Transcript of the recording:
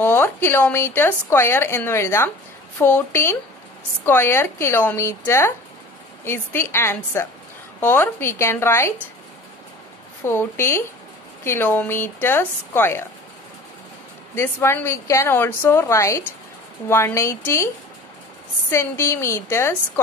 Or kilometre square എന്ന് എഴുതാം. 14 square kilometre is the answer. Or we can write 40 kilometer square. This one we can also write 180 centimeter square.